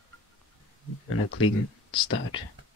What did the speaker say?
I'm gonna click start.